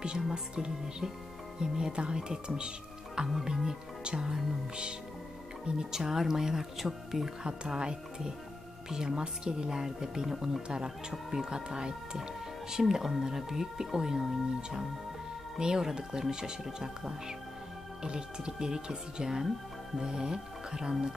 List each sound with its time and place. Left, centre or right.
0.3 s music: centre
1.6 s speech: centre
2.0 s music: right
5.8 s speech: centre
7.4 s music: right
8.9 s speech: centre
10.7 s music: centre
11.2 s speech: centre
11.5 s music: right
12.2 s speech: centre
15.6 s speech: centre
18.0 s speech: right